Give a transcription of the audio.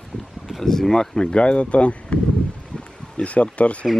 Взимахме гайдата и сега търсим.